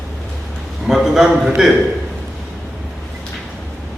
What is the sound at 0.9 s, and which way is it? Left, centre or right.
Speech, centre.